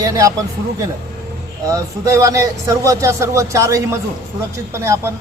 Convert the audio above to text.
आपण सुरू केलं. सुदैवाने सर्वच्या सर्व चारही मजूर सुरक्षितपणे आपण.